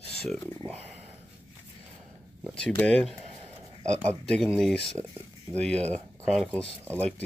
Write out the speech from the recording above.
So, not too bad. I'm digging these, the Kronikles. I like